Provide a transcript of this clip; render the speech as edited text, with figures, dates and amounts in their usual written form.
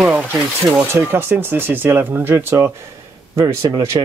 12G202 casting, so this is the 1100, so very similar chamber.